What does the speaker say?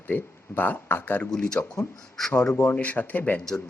বা আকারগুলি যখন স্বরবর্ণের সাথে ব্যঞ্জন।